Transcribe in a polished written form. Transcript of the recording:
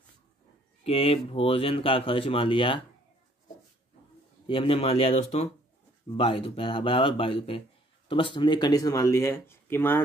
के भोजन का खर्च मान लिया, ये हमने मान लिया दोस्तों 22 रुपये बराबर 22 रुपये। तो बस हमने एक कंडीशन मान ली है कि मान।